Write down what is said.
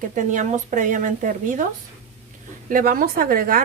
Que teníamos previamente hervidos. Le vamos a agregar